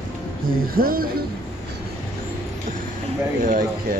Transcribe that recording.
Please, bro, I'm begging you. I'm begging you, bro.